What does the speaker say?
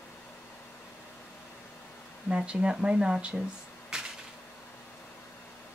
Matching up my notches.